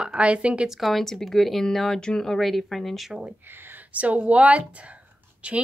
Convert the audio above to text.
I think it's going to be good in June already financially. So what